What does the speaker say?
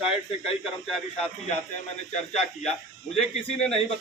Side से कई कर्मचारी साथी आते हैं, मैंने चर्चा किया, मुझे किसी ने नहीं बताया।